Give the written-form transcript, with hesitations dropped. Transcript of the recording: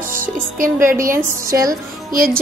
Skin radiance jail. ये।